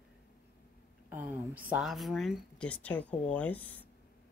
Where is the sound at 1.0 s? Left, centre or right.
Centre.